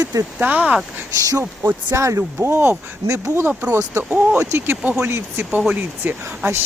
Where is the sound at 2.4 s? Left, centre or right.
Right.